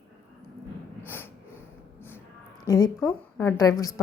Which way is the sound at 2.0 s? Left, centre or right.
Centre.